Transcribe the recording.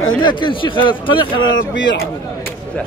هنا كان شيخ قلق ربي يرحمه.